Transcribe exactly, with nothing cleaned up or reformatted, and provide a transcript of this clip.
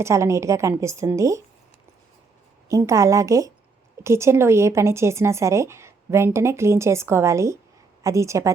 చాలా నీట్గా కనిపిస్తుంది. ఇంకా అలాగే కిచెన్లో ఏ పని చేసినా సరే వెంటనే క్లీన్ చేసుకోవాలి. అది చపాతీ.